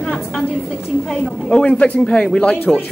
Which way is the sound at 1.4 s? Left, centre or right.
Centre.